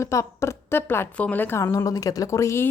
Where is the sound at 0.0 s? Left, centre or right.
Left.